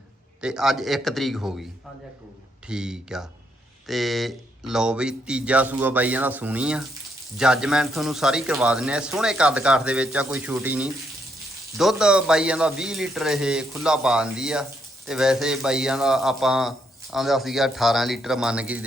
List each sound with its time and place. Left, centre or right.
0.4 s speech: centre
2.6 s speech: centre